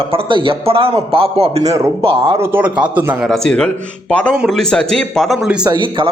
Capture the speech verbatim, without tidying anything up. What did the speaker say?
படத்தை எப்படா நம்ம பார்ப்போம் அப்படின்னு ரொம்ப ஆர்வத்தோட காத்திருந்தாங்க ரசிகர்கள். படமும் ரிலீஸ் ஆச்சு. படம் ரிலீஸ் ஆகி.